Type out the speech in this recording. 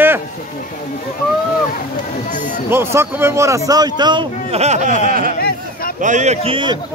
Bom, só comemoração então. Tá aí aqui.